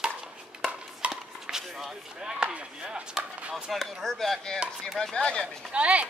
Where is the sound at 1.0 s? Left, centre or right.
Right.